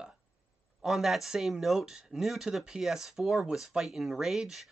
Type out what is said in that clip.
On that same note, new to the PS4 was Fight'N Rage.